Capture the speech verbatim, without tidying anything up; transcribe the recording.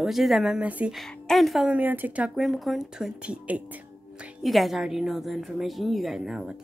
Which is M M S C, and follow me on TikTok, Rainbowcorn twenty-eight. You guys already know the information. You guys know what.